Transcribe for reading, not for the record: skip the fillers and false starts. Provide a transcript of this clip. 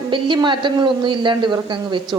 വലിയ മാറ്റങ്ങളൊന്നും ഇല്ലാണ്ട് ഇവർക്കങ്ങ് വെച്ച്.